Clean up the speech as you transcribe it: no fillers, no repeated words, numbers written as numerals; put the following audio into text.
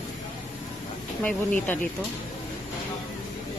May bonita dito.